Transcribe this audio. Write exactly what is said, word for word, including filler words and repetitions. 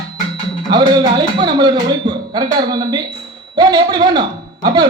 அவர்களோட அழைப்பு நம்மளோட உழைப்பு கரெக்டா இருக்கும் தம்பி. போகணும், எப்படி போகணும்? அப்ப.